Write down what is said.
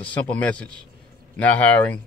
A simple message, now hiring.